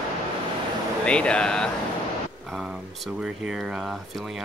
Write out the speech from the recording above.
Later. So we're here filling